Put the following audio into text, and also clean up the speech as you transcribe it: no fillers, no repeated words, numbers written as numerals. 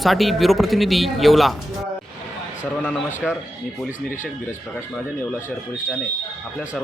साठी ब्युरो प्रतिनिधी, येवला. सर्वांना नमस्कार. मी पोलीस निरीक्षक धीरज प्रकाश महाजन, येवला शहर पोलीस ठाणे. आपल्या सर्व.